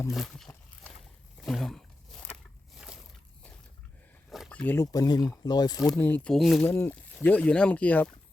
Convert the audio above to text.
นี่ครับ คือลูกปลานิลลอยฝูงหนึ่งฝูงหนึ่งนั้นเยอะอยู่นะเมื่อกี้ครับ